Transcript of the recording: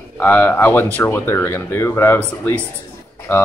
I wasn't sure what they were going to do, but I was at least.